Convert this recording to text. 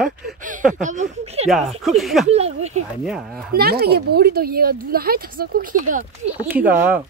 나뭐 쿠키가 야, 쿠키가 먹으려고 해. 아니야. 안 근데 아까 얘 먹어. 머리도 얘가 눈 핥았어, 쿠키가. 쿠키가.